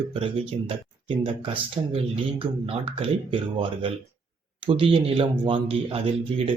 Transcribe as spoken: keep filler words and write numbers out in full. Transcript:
பிறகு இந்த இந்த கஷ்டங்கள் நீங்கும் நாட்களை பெறுவார்கள். புதிய நிலம் வாங்கி அதில் வீடு.